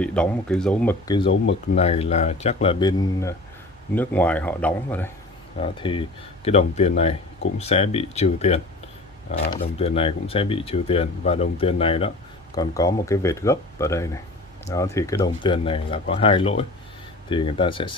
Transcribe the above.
Bị đóng một cái dấu mực, cái dấu mực này là chắc là bên nước ngoài họ đóng vào đây. Đó, thì cái đồng tiền này cũng sẽ bị trừ tiền. Đó, đồng tiền này cũng sẽ bị trừ tiền, và đồng tiền này đó còn có một cái vệt gấp ở đây này. Đó, thì cái đồng tiền này là có hai lỗi thì người ta sẽ.